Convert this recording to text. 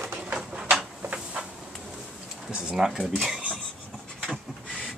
This is not going to be.